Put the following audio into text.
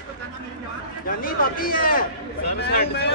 जानी बाकी है।